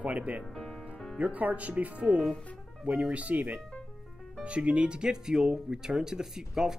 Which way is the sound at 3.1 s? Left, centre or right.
Right.